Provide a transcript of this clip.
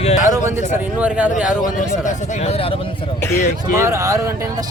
ಯಾರೂ ಬಂದಿಲ್ಲ ಸರ್. ಇನ್ನೂವರೆಗೆ ಆದ್ರೂ ಯಾರೂ ಬಂದಿಲ್ಲ ಸರ್. ಸುಮಾರು 6 ಗಂಟೆಯಿಂದ.